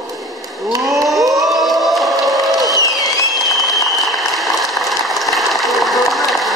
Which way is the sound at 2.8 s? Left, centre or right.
Left.